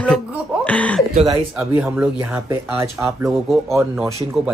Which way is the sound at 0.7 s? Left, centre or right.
Centre.